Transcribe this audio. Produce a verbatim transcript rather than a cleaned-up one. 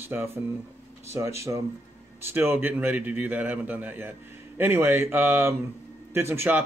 Stuff and such. So I'm still getting ready to do that. I haven't done that yet. Anyway, um, did some shopping.